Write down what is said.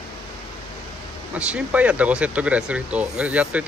まあ、心配やったら5セットぐらいする人やっといて。